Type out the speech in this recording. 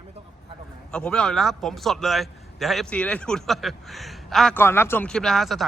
ไม่ต้องคัดออกนะ เออผมไม่ออกอยู่แล้วครับ ผมสดเลย เดี๋ยวให้ FC ได้ดูด้วย ก่อนรับชมคลิปนะฮะสถาน